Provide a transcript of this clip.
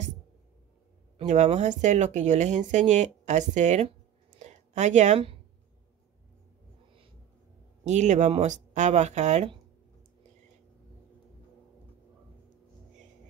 Le vamos a hacer lo que yo les enseñé a hacer allá y le vamos a bajar.